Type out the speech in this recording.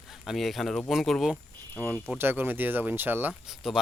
আমি এখানে রোপণ করব এবং পর্যায়ক্রমে দিয়ে যাবো ইনশাআল্লাহ। তো।